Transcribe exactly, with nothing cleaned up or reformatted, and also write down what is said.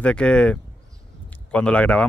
De que cuando la grabamos.